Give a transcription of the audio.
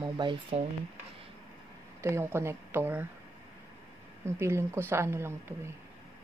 Mobile phone. Ito yung connector. Yung feeling ko sa ano lang to eh.